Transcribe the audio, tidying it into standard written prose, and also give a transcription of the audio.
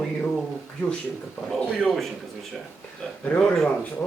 І у Ющенка партія. Ну, у Ющенка, звичайно. Так. Григорій Іванович,